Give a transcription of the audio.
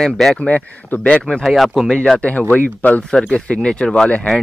Back में, तो back में भाई आपको मिल जाते हैं वही पल्सर के सिग्नेचर वाले हैंड।